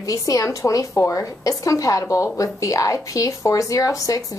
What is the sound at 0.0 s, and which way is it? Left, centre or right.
A woman's voice, left.